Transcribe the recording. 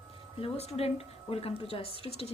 Hello student, welcome to Joyshree Teaching.